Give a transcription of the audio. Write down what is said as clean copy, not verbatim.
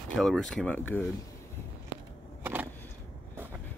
Calipers came out good.